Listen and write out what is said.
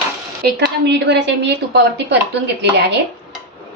एखादा मिनिटभर असे मी हे तुपावरती परतून घेतलेले आहे.